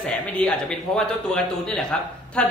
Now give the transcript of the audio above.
แสไม่ดีอาจจะเป็นเพราะว่าเจ้าตัวการ์ตูนนี่แหละครับถ้า